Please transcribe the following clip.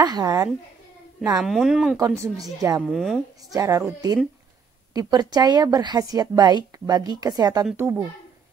Namun mengkonsumsi jamu secara rutin dipercaya berkhasiat baik bagi kesehatan tubuh.